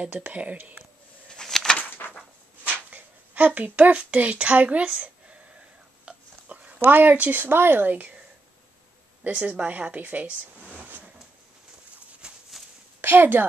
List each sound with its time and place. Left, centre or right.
0.3 s speech: right
1.3 s a sound: centre
1.8 s bird: left
2.9 s speech: right
6.0 s a sound: right
6.9 s speech: right
9.2 s speech: right
12.2 s a sound: centre
13.0 s a woman's voice: right